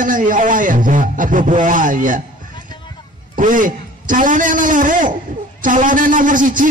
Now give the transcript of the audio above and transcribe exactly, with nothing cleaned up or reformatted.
Ya owa ya. Abu-abu owa ya. Kuwi calone ana loro, calone nomor siji.